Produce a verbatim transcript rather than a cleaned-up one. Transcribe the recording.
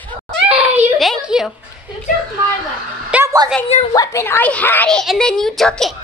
Hey, you Thank you. You took my weapon. That wasn't your weapon. I had it, and then you took it.